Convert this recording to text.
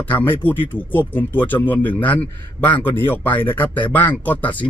ทำให้ผู้ที่ถูกควบคุมตัวจำนวนหนึ่งนั้น บ้างก็หนีออกไปนะครับ แต่บ้างก็ตัดสิน